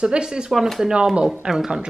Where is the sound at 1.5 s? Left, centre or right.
Centre.